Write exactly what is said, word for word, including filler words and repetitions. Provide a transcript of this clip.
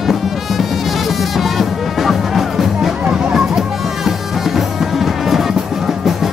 (no speech)